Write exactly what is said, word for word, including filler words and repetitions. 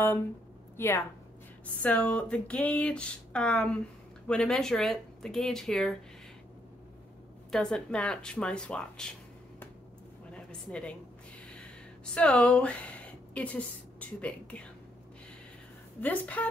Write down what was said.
Um, yeah, so the gauge, um, when I measure it, the gauge here doesn't match my swatch when I was knitting. So it is too big. This pattern